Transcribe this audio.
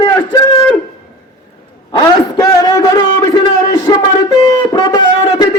আসছেন আজকের গণ মিছিলের সম্মানিত প্রধান অতিথি।